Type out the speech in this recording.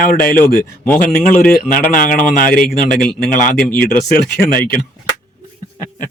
ആ ഒരു ഡയലോഗ്, മോഹൻ നിങ്ങളൊരു നടനാകണമെന്ന് ആഗ്രഹിക്കുന്നുണ്ടെങ്കിൽ നിങ്ങൾ ആദ്യം ഈ ഡ്രസ്സുകളൊക്കെ നയിക്കണം.